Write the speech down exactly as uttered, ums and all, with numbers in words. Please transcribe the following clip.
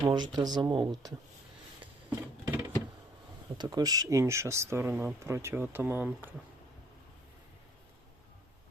Можете замовити. А також інша сторона противотуманка.